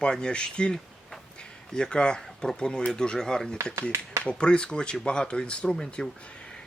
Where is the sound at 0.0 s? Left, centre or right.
Centre.